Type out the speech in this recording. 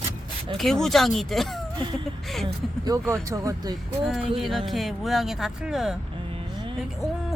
개구장이들. 요거 저것도 있고. 이게 이렇게 모양이 다 틀려요. 이렇게.